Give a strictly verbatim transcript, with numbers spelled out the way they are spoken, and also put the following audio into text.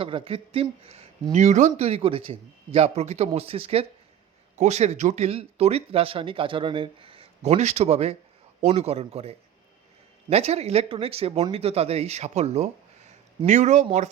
কৃত্রিম নিউরন তৈরি করেছেন, যা প্রকৃত মস্তিষ্কের কোষের জটিল তড়িৎ রাসায়নিক আচরণের ঘনিষ্ঠভাবে অনুকরণ করে। নেচার ইলেকট্রনিক্সে বর্ণিত তাদের এই সাফল্য নিউরোমরফিক।